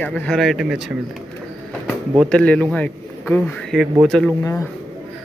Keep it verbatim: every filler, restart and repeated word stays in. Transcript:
यहाँ पे हर आइटम अच्छा मिलता है। बोतल ले लूँगा एक, एक बोतल लूँगा।